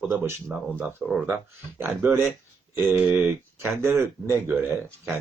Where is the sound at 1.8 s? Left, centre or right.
Right.